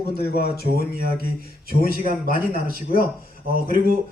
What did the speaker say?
분들과 좋은 이야기, 좋은 시간 많이 나누시고요. 그리고.